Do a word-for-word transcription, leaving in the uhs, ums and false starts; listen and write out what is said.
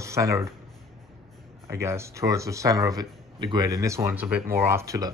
Centered, I guess, towards the center of it, the grid, and this one's a bit more off to the